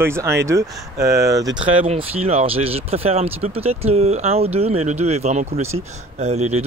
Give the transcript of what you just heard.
Boys 1 et 2, des très bons films. Alors je préfère un petit peu peut-être le 1 au 2, mais le 2 est vraiment cool aussi. Les deux.